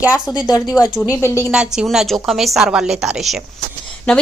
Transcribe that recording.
ક્યાં સુધી દર્દીઓ આ જૂની બિલ્ડિંગના જીવના જોખમે સારવાર લેતા રહેશે? નવી